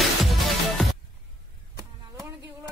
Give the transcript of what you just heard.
அதனால உனக்கு இவ்வளோ.